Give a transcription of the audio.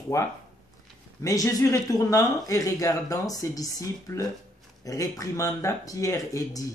3. Mais Jésus retournant et regardant ses disciples, réprimanda Pierre et dit.